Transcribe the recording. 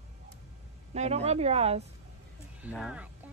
No, don't rub your eyes. No.